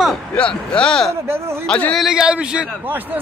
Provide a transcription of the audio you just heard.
Ya, ya. Aceleyle gelmişsin. Başta.